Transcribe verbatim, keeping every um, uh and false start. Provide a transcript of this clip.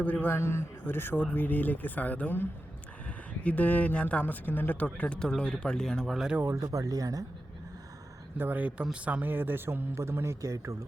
Everyone, ഒരു short വീഡിയോയിലേക്ക് സ്വാഗതം. ഇത് ഞാൻ താമസിക്കുന്നതിന്റെ തൊട്ടടുത്തുള്ള ഒരു പള്ളിയാണ്. വളരെ ഓൾഡ് പള്ളിയാണ്. എന്താ പറയുക, ഇപ്പം സമയം ഏകദേശം ഒമ്പത് മണിയൊക്കെ ആയിട്ടുള്ളൂ.